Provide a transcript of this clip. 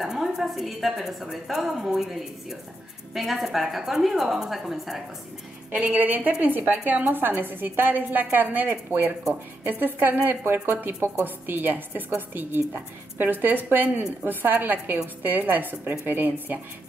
Muy facilita, pero sobre todo muy deliciosa. Vénganse para acá conmigo, vamos a comenzar a cocinar. El ingrediente principal que vamos a necesitar es la carne de puerco. Esta es carne de puerco tipo costilla, esta es costillita, pero ustedes pueden usar la que ustedes, la de su preferencia.